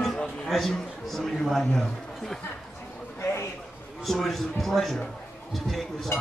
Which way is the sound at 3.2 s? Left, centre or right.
Left.